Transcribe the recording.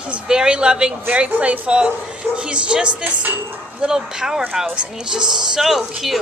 He's very loving, very playful. He's just this little powerhouse, and he's just so cute.